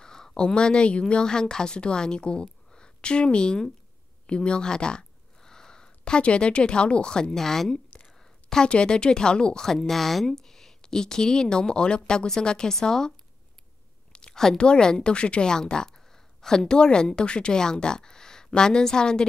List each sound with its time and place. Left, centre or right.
0.0 s speech: centre
1.2 s a woman's voice: centre
7.3 s speech: centre
8.1 s a sound: centre
8.6 s speech: left
14.3 s speech: centre; by 15.5 s left
15.5 s a woman's voice: centre